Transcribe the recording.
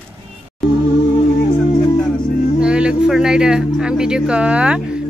नै लोगोफोर नायदो, आं भिडिअखौ।